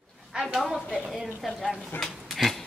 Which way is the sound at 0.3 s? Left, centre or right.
Centre.